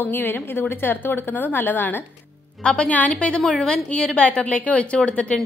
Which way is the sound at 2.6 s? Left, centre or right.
Centre.